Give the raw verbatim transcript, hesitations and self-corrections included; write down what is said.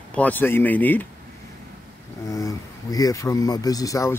Parts that you may need. Uh, we're here from uh, business hours.